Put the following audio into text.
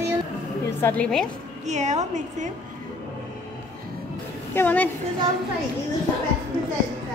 You sadly missed? Yeah, I miss him. Come on then. Because I was saying he was the best presenter.